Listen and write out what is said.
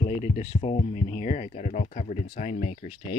This foam in here. I got it all covered in Signmaker's tape.